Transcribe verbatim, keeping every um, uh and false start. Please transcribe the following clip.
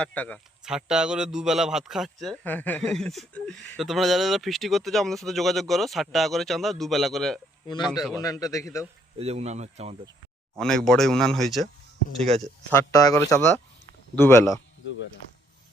ষাট টাকা। ষাট টাকা করে দুবেলা ভাত খাচ্ছে। তো তোমরা যারা যারা ফিস্টি করতে চাও আমাদের সাথে যোগাযোগ করো। ষাট টাকা করে চাঁদা, দুবেলা করে মাংস ভাত। উনানটা উনানটা দেখি দাও। এই যে উনান হচ্ছে আমাদের, অনেক বড়ই উনান হয়েছে, ঠিক আছে। ষাট টাকা করে চাঁদা, দুবেলা। দুবেলা।